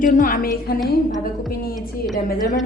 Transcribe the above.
জন্য আমি এখানে বাঁধাকপি নিয়েছি, এটা মেজারমেন্ট।